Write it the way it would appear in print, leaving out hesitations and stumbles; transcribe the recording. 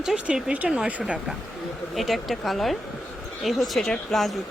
Three পিসটা 900 টাকা। এটা একটা কালার, এই হচ্ছে এটার প্লাজো।